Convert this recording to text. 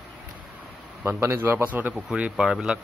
বানপানী যোৱাৰ পাছতে পুখুৰীৰ পাৰবিলাক।